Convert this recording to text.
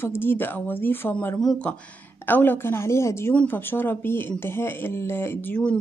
جديدة أو وظيفة مرموقة، أو لو كان عليها ديون فبشارة بانتهاء الديون.